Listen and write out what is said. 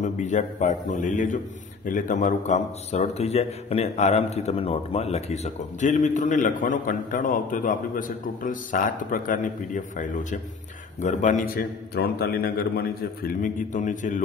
બીજા પાર્ટનો લઈ લેજો, એટલે તમારું કામ સરળ થઈ જાય અને આરામથી તમે નોટમાં લખી શકો. જે મિત્રોને લખવાનો કંટાળો આવતો હોય તો આપણી પાસે ટોટલ 7 પ્રકારની પીડીએફ ફાઇલો છે. ગરબાની છે, ત્રણ તાલીના ગરબાની છે, ફિલ્મી ગીતોની છે.